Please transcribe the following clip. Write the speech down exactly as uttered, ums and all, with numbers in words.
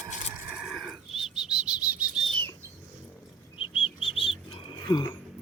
Hmm.